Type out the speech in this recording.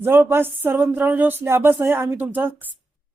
जवळपास सर्व मित्रांनो, जो सिलेबस आहे आम्ही तुमचा.